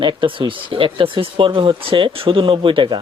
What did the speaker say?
একটা সুইচ পড়বে হচ্ছে শুধু 90 টাকা।